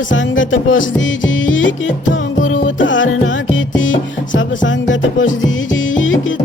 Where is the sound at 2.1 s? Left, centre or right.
Left.